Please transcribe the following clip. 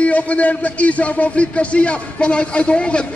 Op een derde plek Isa van Vliet Garcia vanuit Uithoorn.